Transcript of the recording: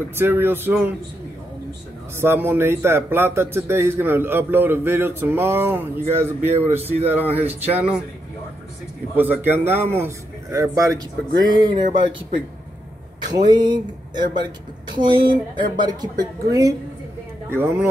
Material soon. Saw Monedita de Plata today. He's gonna upload a video tomorrow. You guys will be able to see that on his channel. Y pues aquí andamos. Everybody keep it green. Everybody keep it clean. Everybody keep it clean. Everybody keep it green. Y vámonos.